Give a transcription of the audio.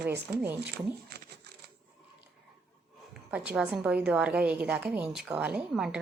వేసుకుని వేయించుకుని పచ్చివాసన పోయి దోరగా వేగేదాకా వేయించుకోవాలి. మంట.